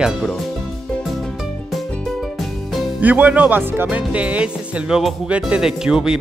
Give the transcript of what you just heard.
Hasbro. Y bueno, básicamente ese es el nuevo juguete de Kewpie.